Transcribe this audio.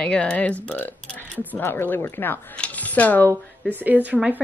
Guys, but it's not really working out. So this is for my friend.